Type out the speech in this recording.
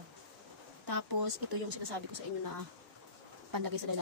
Tapos, ito yung sinasabi ko sa inyo na panlagay sa.